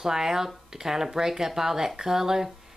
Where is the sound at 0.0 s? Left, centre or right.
Centre.